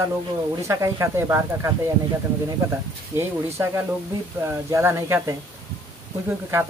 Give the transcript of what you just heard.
लोग उड़ीसा का ही खाते हैं, बाहर का खाते हैं या नहीं खाते मुझे नहीं पता। यही उड़ीसा का लोग भी ज़्यादा नहीं खाते हैं, कोई कोई खाता।